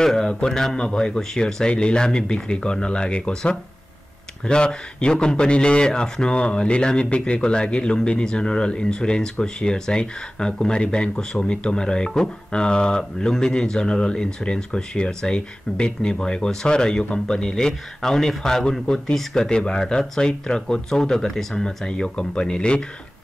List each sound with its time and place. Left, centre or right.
0.0 s a man's voice: centre